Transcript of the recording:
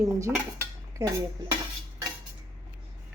ഇഞ്ചി, കറിവേപ്പില.